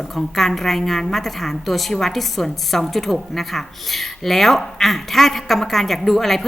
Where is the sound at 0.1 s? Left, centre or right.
Centre.